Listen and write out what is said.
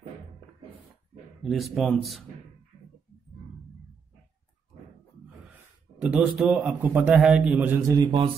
Response. तो दोस्तों आपको पता है कि इमरजेंसी रिस्पॉन्स।